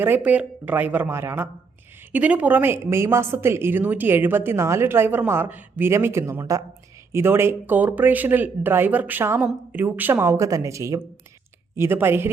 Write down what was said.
പേർ ഡ്രൈവർമാരാണ്. ഇതിനു പുറമെ മെയ് മാസത്തിൽ 274 ഡ്രൈവർമാർ വിരമിക്കുന്നുമുണ്ട്. ഇതോടെ കോർപ്പറേഷനിൽ ഡ്രൈവർ ക്ഷാമം രൂക്ഷമാവുക തന്നെ ചെയ്യും. ഇത്.